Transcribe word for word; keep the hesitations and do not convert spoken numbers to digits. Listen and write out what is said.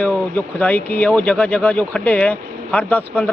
जो खुदाई की है वो जगह जगह जो खड्डे हैं हर दस पंद्रह।